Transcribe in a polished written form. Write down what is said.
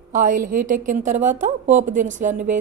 Oil heat ఎక్కిన తర్వాత పోపు దినుసులన్నీ.